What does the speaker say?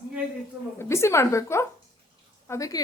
ಬಿಸಿ ಮಾಡಬೇಕು ಅದಕ್ಕೆ.